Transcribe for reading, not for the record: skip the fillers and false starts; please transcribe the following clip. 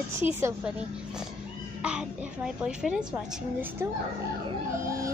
She's so funny. And if my boyfriend is watching this, don't worry.